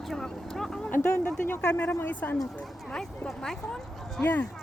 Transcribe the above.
Andun yung camera mo isa, anak. My phone? Yeah.